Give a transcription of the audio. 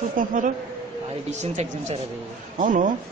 చూసుకుంటున్నారు? అది distance exam sir అది. అవును.